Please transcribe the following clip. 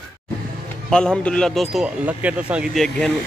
الحمدللہ دوستو، لکڑ تاں اساں گھدی ہے گھن۔